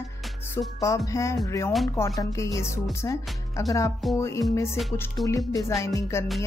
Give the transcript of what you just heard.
Superb हैं, rayon cotton के ये सूट्स हैं। अगर आपको इनमें से कुछ टूलिप डिज़ाइनिंग करनी है।